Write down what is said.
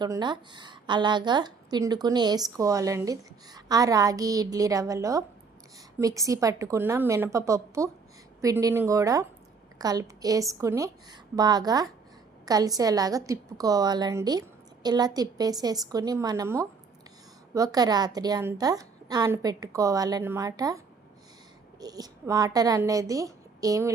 లేకుండా అలాగా పిండుకుని వేసుకోవాలండి. ఆ రాగి ఇడ్లీ రవ్వలో మిక్సీ పట్టుకున్న మినపపప్పు పిండిని కూడా కలిపి వేసుకుని బాగా కలిసేలాగా తిప్పుకోవాలండి. ఇలా తిప్పేసేసుకుని మనము ఒక రాత్రి అంతా నానపెట్టుకోవాలన్నమాట. వాటర్ అనేది ఏమి.